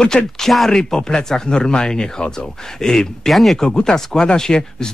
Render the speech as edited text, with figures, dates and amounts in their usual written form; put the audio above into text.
Kurczę, ciary po plecach normalnie chodzą. Pianie koguta składa się z